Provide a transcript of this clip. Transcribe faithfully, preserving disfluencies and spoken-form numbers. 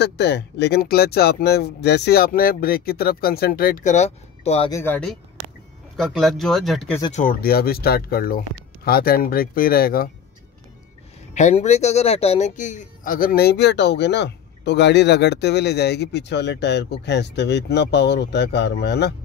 सकते हैं, लेकिन क्लच आपने जैसे ही आपने ब्रेक की तरफ कंसंट्रेट करा तो आगे गाड़ी का क्लच जो है झटके से छोड़ दिया। अभी स्टार्ट कर लो, हाथ हैंड ब्रेक पे ही रहेगा। हैंड ब्रेक अगर हटाने की, अगर नहीं भी हटाओगे ना तो गाड़ी रगड़ते हुए ले जाएगी पीछे वाले टायर को खींचते हुए, इतना पावर होता है कार में, है ना।